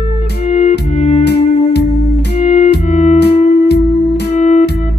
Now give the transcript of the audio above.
(no speech)